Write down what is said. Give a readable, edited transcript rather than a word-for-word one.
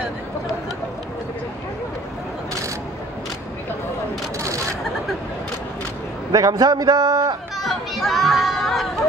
네, 감사합니다. 감사합니다.